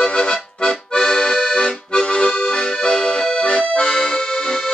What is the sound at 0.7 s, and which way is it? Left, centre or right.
Accordion, centre.